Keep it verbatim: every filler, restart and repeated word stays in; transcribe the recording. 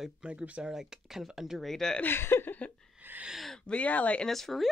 My groups are like kind of underrated. But yeah, like, and it's for real.